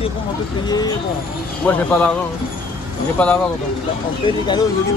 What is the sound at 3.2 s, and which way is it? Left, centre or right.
Speech, centre.